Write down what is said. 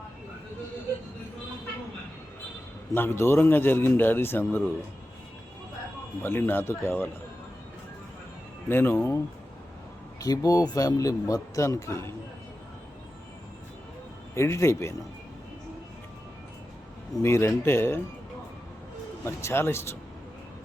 నాకు దూరంగా జరిగిన డాడీస్ అందరూ మళ్ళీ నాతో కావాలా. నేను కిబో ఫ్యామిలీ మొత్తానికి ఎడిట్ అయిపోయాను. మీరంటే నాకు చాలా ఇష్టం.